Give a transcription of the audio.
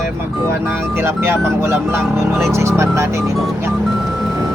Magkuha ng tilapia, pang ulam lang. Doon ulit sa spot natin. Ito nga.